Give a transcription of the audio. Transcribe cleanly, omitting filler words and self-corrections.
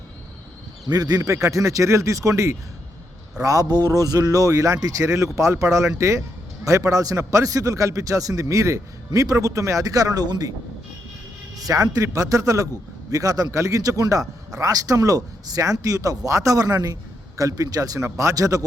మీరు దీనిపై కఠిన చర్యలు తీసుకోండి. రాబో రోజుల్లో ఇలాంటి చర్యలకు పాల్పడాలంటే భయపడాల్సిన పరిస్థితులు కల్పించాల్సింది మీరే. మీ ప్రభుత్వమే అధికారంలో ఉంది. శాంతి భద్రతలకు విఘాతం కలిగించకుండా రాష్ట్రంలో శాంతియుత వాతావరణాన్ని కల్పించాల్సిన బాధ్యత.